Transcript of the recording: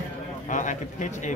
I could pitch a